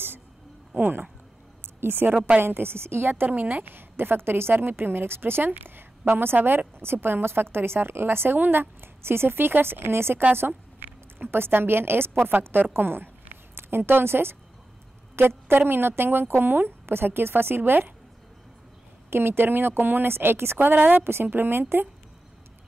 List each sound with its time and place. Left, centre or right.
0.7 s a woman's voice: right
3.1 s a woman's voice: right
19.0 s a woman's voice: right
21.0 s a woman's voice: right